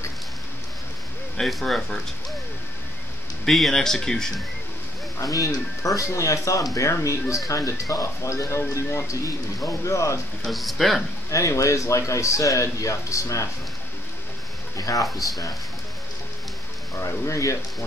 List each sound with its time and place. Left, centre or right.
1.3 s speech: centre
3.4 s speech: centre
5.2 s a man's voice: left
10.4 s speech: centre
11.2 s a man's voice: left
14.8 s speech: left
15.1 s speech: centre
16.9 s a man's voice: left